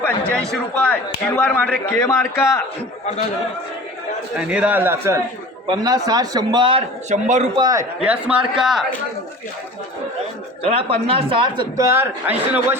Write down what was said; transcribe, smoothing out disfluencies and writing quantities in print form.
85 रुपये, तीन वार मांडरे के मार्का. आणि राहिला चल. 50, 60, 100, 100 रुपये, यस मार्का. चला, 50, 60, 70, 80, 90.